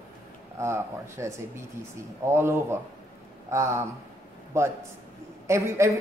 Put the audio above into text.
Or should I say BTC, all over. But every